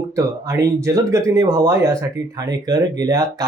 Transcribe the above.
मुक्त आणि जलद गतीने व्हावा यासाठी ठाणेकर गेल्या काही